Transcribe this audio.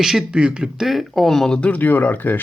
Eşit büyüklükte olmalıdır diyor arkadaşlar.